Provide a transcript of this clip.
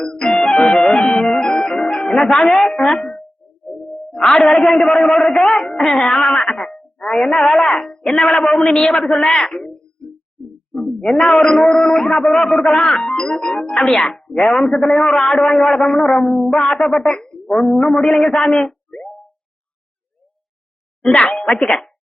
என்ன சாமி, ஆடு விலைக்கு வாங்கிட்டு போறீங்க போல இருக்கு. ஆமா ஆமா. என்ன வேலை? என்ன வேலை போகும்னு நீயே பார்த்து சொல்ல. என்ன ஒரு 100 140 ரூபா கொடுக்கலாம். அப்படியா? என் வம்சத்துலயும் ஒரு ஆடு வாங்கி வளர்க்கணும்னு ரொம்ப ஆசைப்பட்டேன், ஒண்ணும் முடியலைங்க சாமி. இந்தா வச்சுக்க.